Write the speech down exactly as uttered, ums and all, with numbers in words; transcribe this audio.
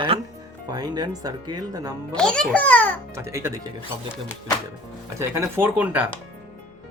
And find and circle the number four. আচ্ছা, এইটা দেখি আগে, সব দেখলে মুশকিল হয়ে যাবে। আচ্ছা, এখানে ফোর কোনটা?